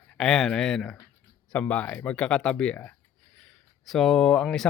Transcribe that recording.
Ayan, ayan ah. Isang bahay. Magkakatabi ah. So, ang isang